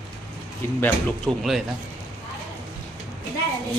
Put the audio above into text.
กินแบบลูกทุ่งเลยนะ ได้เลย